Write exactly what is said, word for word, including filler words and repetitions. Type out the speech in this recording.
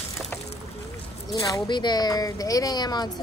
You know, we'll be there the eight A M on